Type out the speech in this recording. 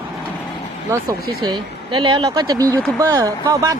รอส่งเฉยๆ ได้แล้วเราก็จะมียูทูบเบอร์เฝ้าบ้าน